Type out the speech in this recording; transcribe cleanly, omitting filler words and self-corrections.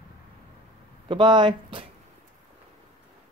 Goodbye.